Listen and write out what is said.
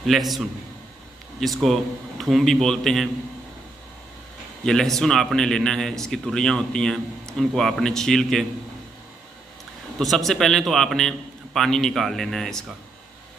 लहसुन, जिसको थूम भी बोलते हैं, ये लहसुन आपने लेना है। इसकी तुरियाँ होती हैं, उनको आपने छील के तो सबसे पहले तो आपने पानी निकाल लेना है इसका।